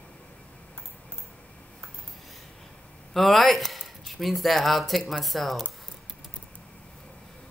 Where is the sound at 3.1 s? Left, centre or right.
Centre.